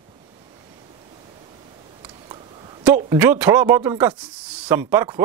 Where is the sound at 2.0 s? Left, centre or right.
Centre.